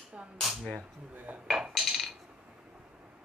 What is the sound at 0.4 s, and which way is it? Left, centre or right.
Cap gun, centre.